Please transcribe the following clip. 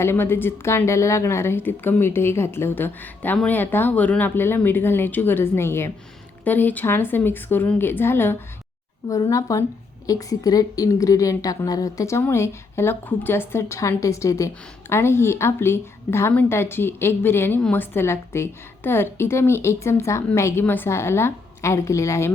मसाल्यामध्ये जितकं अंड्याला लागणार आहे तितकं मीठही घातलं होतं, त्यामुळे आता वरून आपल्याला मीठ घालण्याची गरज नाही आहे. तर हे छान असं मिक्स करून झालं. वरून आपण एक सिक्रेट इन्ग्रेडियंट टाकणार आहोत, त्याच्यामुळे ह्याला खूप जास्त छान टेस्ट येते आणि ही आपली 10 मिनिटाची एक बिर्याणी मस्त लागते. तर इथे मी 1 चमचा मॅगी मसाला ॲड केलेला आहे.